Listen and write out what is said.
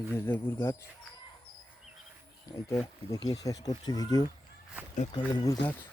যে লেবুর গাছ, এটা দেখিয়ে শেষ করছি ভিডিও। একটা লেবুর গাছ।